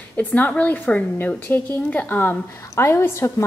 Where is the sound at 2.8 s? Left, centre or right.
Left.